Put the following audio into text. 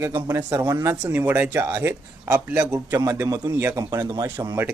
कंपन्या सर्वांनाच निवडायच्या आहेत. आपल्या ग्रुपच्या माध्यमातून या कंपन्या तुम्हाला 100%